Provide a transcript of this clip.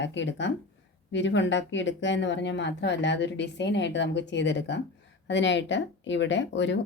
ഉണ്ടാക്കിയെടുക്കാം. വിരിവുണ്ടാക്കിയെടുക്കുക എന്ന് പറഞ്ഞാൽ മാത്രമല്ല, അതൊരു ഡിസൈനായിട്ട് നമുക്ക് ചെയ്തെടുക്കാം. അതിനായിട്ട് ഇവിടെ ഒരു